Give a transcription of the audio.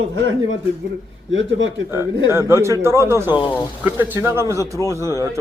사장님한테 여쭤봤기 때문에 네, 며칠 떨어져서 그때 지나가면서 들어오셔서.